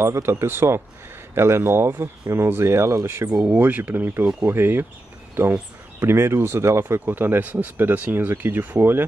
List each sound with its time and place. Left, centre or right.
0.0 s speech: right
3.5 s speech: right